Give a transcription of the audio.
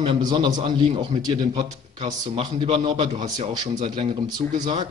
Mir ein besonderes Anliegen, auch mit dir den Podcast zu machen, lieber Norbert. Du hast ja auch schon seit längerem zugesagt.